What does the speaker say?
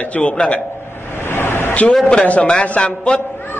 ជួបហ្នឹង ជួបព្រះសម្មាសម្ពុទ្ធ។